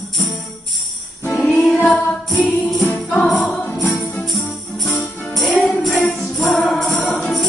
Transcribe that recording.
We the people in this world.